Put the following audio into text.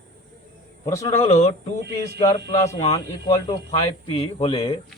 প্রশ্নটা হলো 2p square plus 1 equal to 5p হলে।